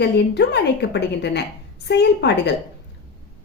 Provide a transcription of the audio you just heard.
என்றும் அழைக்கப்படுகின்றன. செயல்பாடுகள்.